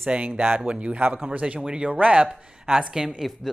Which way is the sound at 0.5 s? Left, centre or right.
Right.